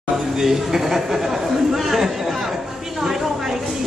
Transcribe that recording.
ยินดี ขอบคุณมากเลยค่ะพี่น้อยโทรไปก็ดี